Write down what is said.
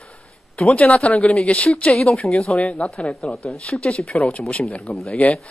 두 번째 나타나는 그림이 이게 실제 이동평균선에 나타냈던 어떤 실제 지표라고 좀 보시면 되는 겁니다. 이게